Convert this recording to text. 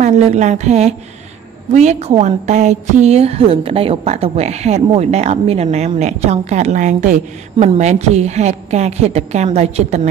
បានលើកឡើងថា វាគ្រាន់តែជារឿងក្តីឧបទ្ទវហេតុមួយដែលអត់មាននរណាម្នាក់ចង់កើតឡើងទេ មិនមែនជាហេតុការណ៍ឃាតកម្មដោយចេតនា។